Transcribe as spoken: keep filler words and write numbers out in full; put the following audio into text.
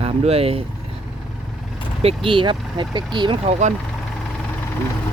ตามด้วย เป็กกี้ครับ ให้เป็กกี้มันเข้าก่อน